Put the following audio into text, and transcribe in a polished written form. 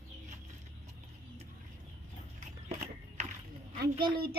Uncle ওইটা।